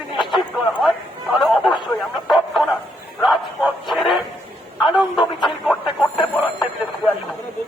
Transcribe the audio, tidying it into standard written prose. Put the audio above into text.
নিশ্চিত করা হয়, তাহলে অবশ্যই আমরা তৎক্ষণাৎ রাজপথ ছেড়ে আনন্দ মিছিল করতে করতে পড়ার টেবিলে ফিরে আসবো।